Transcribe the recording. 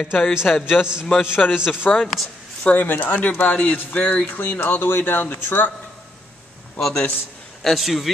Tires have just as much tread as the front. Frame and underbody is very clean all the way down the truck. Well, this SUV.